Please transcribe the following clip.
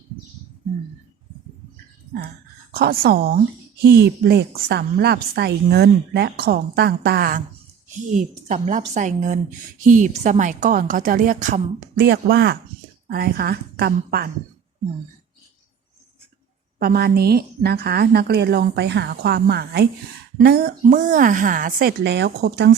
ข้อ 2 หีบเหล็กสำหรับใส่เงินและของต่างๆ หีบสำหรับใส่เงิน หีบสมัยก่อนเขาจะเรียกว่าอะไรคะกำปั่น ประมาณนี้นะคะ นักเรียนลองไปหาความหมาย เมื่อหาเสร็จแล้วครบทั้ง